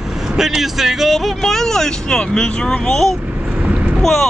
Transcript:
And you think, oh, but my life's not miserable. Well,